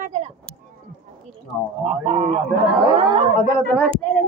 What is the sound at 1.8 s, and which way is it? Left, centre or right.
Speech, right.